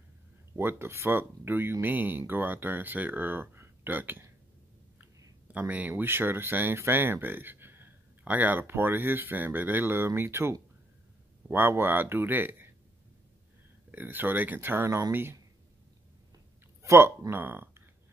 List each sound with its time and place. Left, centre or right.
0.6 s speech: right
5.5 s speech: centre
13.9 s speech: right
14.9 s speech: right
16.8 s speech: right